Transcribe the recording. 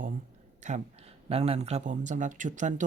ผมครับ ดังนั้นครับผมสำหรับชุดฟันธ